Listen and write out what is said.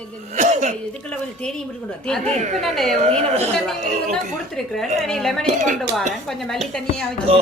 இதுக்குள்ள கொஞ்சம் தேனியும் விட்டு கொண்டு வா. தேன். அதான் இப்ப நான் தண்ணி இதுவும் தான் கொடுத்துருக்கிறேன். நான் லெமனையும் கொண்டு வரேன். கொஞ்சம் மல்லி தண்ணியை.